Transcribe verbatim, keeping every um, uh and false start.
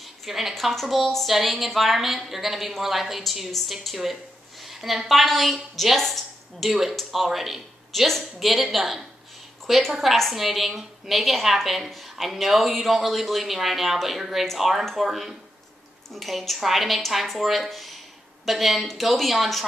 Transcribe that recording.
If you're in a comfortable studying environment, you're gonna be more likely to stick to it. And then finally, just do it already. Just get it done. Quit procrastinating. Make it happen. I know you don't really believe me right now, but your grades are important. Okay, try to make time for it. But then go beyond trying.